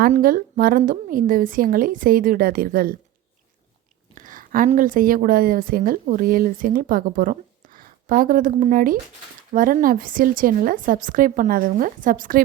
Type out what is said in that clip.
ஆண்கள் மறந்தும் இந்த விஷயங்களை செய்து விடாதீர்கள். ஆண்கள் செய்யக்கூடாத விஷயங்கள் ஒரு 7 விஷயங்கள் பார்க்க போகிறோம். பார்க்குறதுக்கு முன்னாடி வரன் அஃபிஷியல் சேனலை சப்ஸ்கிரைப் பண்ணாதவங்க சப்ஸ்கிரைப்.